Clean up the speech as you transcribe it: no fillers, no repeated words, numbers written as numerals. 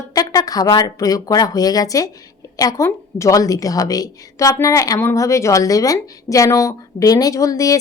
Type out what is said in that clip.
প্রত্যেকটা খাবার প্রয়োগ করা হয়ে গেছে, এখন জল দিতে হবে। তো আপনারা এমনভাবে জল দেবেন যেন ড্রেনেজ হোল দিয়ে।